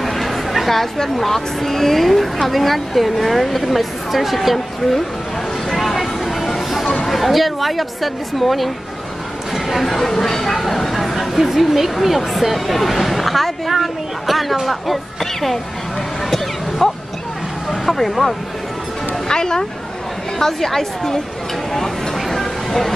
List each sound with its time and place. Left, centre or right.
0.0 s chatter: centre
1.1 s a woman's voice: centre
5.7 s a sound: centre
7.1 s a woman's voice: centre
9.8 s speech: centre
16.3 s vehicle: centre
17.6 s speech: centre
19.2 s speech: left
20.3 s speech: centre
21.7 s a sound: centre